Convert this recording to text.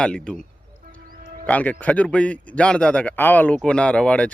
લીધું, કારણ કે ખજૂરભાઈ જાણતા હતા કે આવા લોકોના રવાડે.